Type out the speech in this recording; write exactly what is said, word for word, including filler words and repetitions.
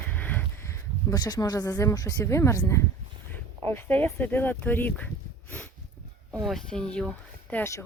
Бо ще ж може за зиму щось і вимерзне. А ось це я садила торік осінню. Теж його.